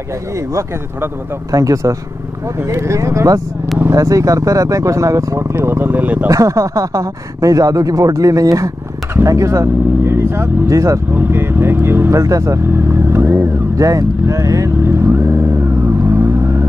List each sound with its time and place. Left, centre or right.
1.5 s speech: right
6.2 s speech: right
11.1 s speech: right
12.1 s speech: right
12.7 s speech: right
13.7 s speech: right
14.9 s vehicle: right